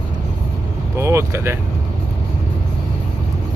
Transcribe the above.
Погодка де?